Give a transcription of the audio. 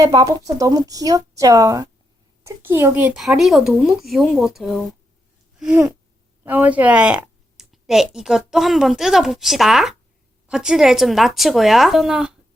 마법사 너무 귀엽죠? 특히 여기 다리가 너무 귀여운 것 같아요. 너무 좋아요. 네, 이것도 한번 뜯어봅시다. 거치대를 좀 낮추고요. 일어나.